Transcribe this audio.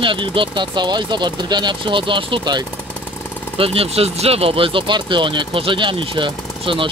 Wilgotna cała i zobacz, drgania przychodzą aż tutaj. Pewnie przez drzewo, bo jest oparty o nie, korzeniami się przenosi.